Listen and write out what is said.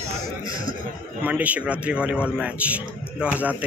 Mandi Shivratri volleyball match 2023।